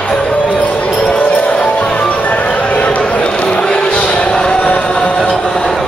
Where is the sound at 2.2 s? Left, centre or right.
Left.